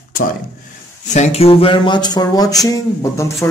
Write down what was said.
Time. Thank you very much for watching, but don't forget.